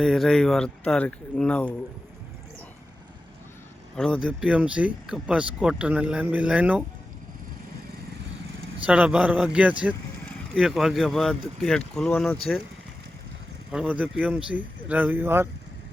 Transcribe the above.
રવિવાર, તારીખ 9, હળવદ એપીએમસી કપાસ કોટન લાંબી લાઈનો. 12:30 વાગ્યા છે. 1 વાગ્યા બાદ ગેટ ખોલવાનો છે. હળવદ એપીએમસી, રવિવાર.